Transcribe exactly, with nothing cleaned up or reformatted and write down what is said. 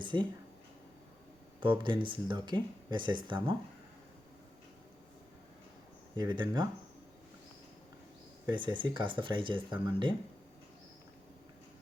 పోపు దినుసుల్లోకి వేసేస్తాము. ఈ విధంగా వేసేసి కాస్త ఫ్రై చేస్తామండి.